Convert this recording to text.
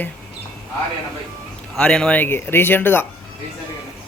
680. 680కి రీసెంట్గా. రీసెంట్గా.